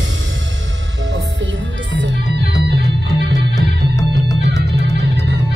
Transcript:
Or feeling the same.